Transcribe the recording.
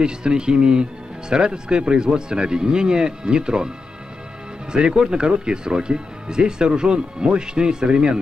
Отечественной химии Саратовское производственное объединение «Нитрон». За рекордно короткие сроки здесь сооружен мощный современный